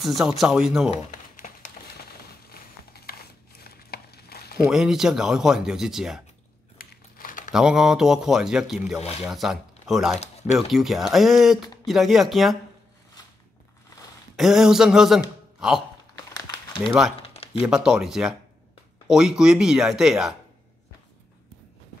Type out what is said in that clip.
制造噪音好无？哦，欸，你遮𠢕去发现著这只，但我感觉拄仔看这只金龙嘛诚赞。好来，欲予揪起来，欸，伊来去也惊。欸，好耍好耍，好，袂歹，伊的腹肚伫遮，哦，伊规个米内底啦。